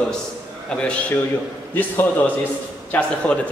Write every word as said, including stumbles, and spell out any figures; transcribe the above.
I will show you. This hose is just hold.